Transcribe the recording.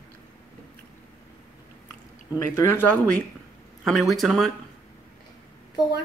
We make $300 a week. How many weeks in a month? 4.